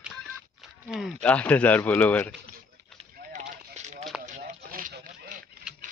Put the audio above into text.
8000 follower.